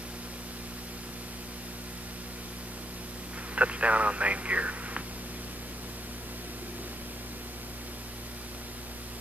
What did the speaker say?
Touchdown on main gear.